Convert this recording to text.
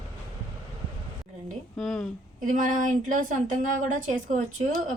అండి. ఇది మన ఇంట్లో సొంతంగా కూడా చేసుకోవచ్చు.